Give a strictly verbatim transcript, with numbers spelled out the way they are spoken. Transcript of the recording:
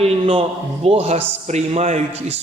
Бога сприймають.